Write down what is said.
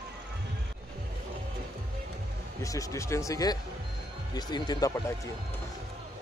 ಇಷ್ಟಿಷ್ಟು ಡಿಸ್ಟೆನ್ಸಿಗೆ ಇಷ್ಟು ಇಂತಿಂಥ ಪಟಾಕಿ ಅಂತ.